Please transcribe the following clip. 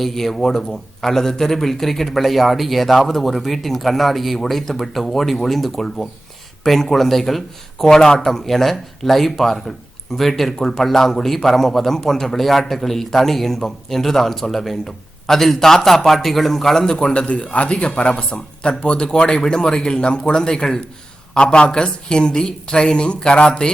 ஓடுவோம். அல்லது தெருவில் கிரிக்கெட் விளையாடி ஏதாவது ஒரு வீட்டின் கண்ணாடியை உடைத்துவிட்டு ஓடி ஒளிந்து கொள்வோம். பெண் குழந்தைகள் கோலாட்டம் என லயிப்பார்கள். வீட்டிற்குள் பல்லாங்குழி, பரமபதம் போன்ற விளையாட்டுகளில் தனி இன்பம் என்றுதான் சொல்ல வேண்டும். அதில் தாத்தா பாட்டிகளும் கலந்து கொண்டது அதிக பரவசம். தற்போது கோடை விடுமுறையில் நம் குழந்தைகள் abacus, Hindi, training, karate.